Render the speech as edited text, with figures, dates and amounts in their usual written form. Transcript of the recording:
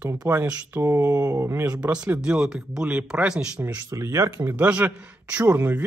В том плане, что межбраслет делает их более праздничными, что ли, яркими. Даже черную